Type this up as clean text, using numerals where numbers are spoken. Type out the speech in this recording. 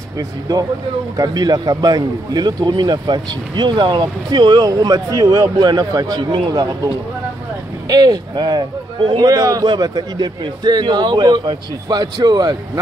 Président Kabila Kabange, lelo tokomi na Fatshi. Yo ozalaka ti oyo okoma ti oyo oboya na Fatshi, ndenge ozalaka bongo. Okomona oboya bato ya UDPS, ti oboya Fatshi. Fatshi oyo.